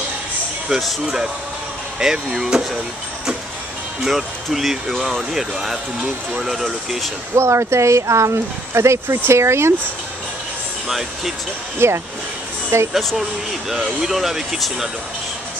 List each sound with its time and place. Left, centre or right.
0.7 s speech: centre
4.0 s speech: centre
7.3 s speech: right
10.9 s speech: centre
11.8 s speech: right
13.7 s speech: centre